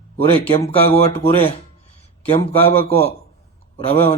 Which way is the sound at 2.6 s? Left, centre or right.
Left.